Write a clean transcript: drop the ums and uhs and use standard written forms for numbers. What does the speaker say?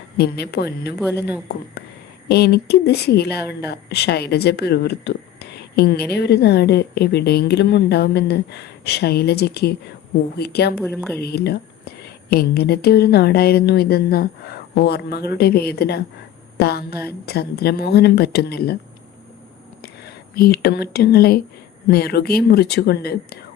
നിന്നെ പൊന്നുപോലെ നോക്കും. എനിക്കിത് ശീലാവണ്ട, ശൈലജ പിറുപിറുത്തു. ഇങ്ങനെ ഒരു നാട് എവിടെയെങ്കിലും ഉണ്ടാവുമെന്ന് ശൈലജയ്ക്ക് ഊഹിക്കാൻ പോലും കഴിയില്ല. എങ്ങനത്തെ ഒരു നാടായിരുന്നു ഇതെന്ന ഓർമ്മകളുടെ വേദന താങ്ങാൻ ചന്ദ്രമോഹനും പറ്റുന്നില്ല. വീട്ടുമുറ്റങ്ങളെ നെറുകെ മുറിച്ചുകൊണ്ട്.